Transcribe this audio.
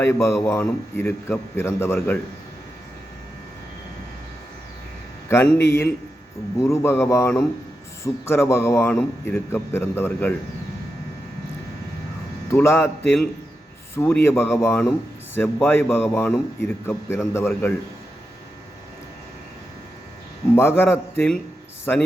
பகவானும் இருக்க பிறந்தவர்கள். கன்னியில் குரு பகவானும் சுக்கிர பகவானும் இருக்க பிறந்தவர்கள். துலாத்தில் சூரிய பகவானும் செவ்வாய் பகவானும் இருக்க பிறந்தவர்கள். மகரத்தில் சனி.